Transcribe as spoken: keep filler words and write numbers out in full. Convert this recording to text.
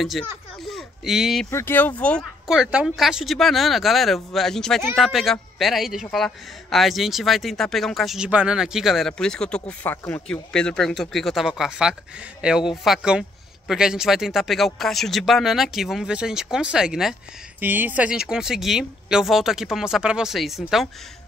E porque eu vou cortar um cacho de banana, galera. A gente vai tentar pegar... Pera aí, deixa eu falar. A gente vai tentar pegar um cacho de banana aqui, galera. Por isso que eu tô com o facão aqui. O Pedro perguntou por que que eu tava com a faca. É o facão, porque a gente vai tentar pegar o cacho de banana aqui. Vamos ver se a gente consegue, né? E se a gente conseguir, eu volto aqui pra mostrar pra vocês. Então,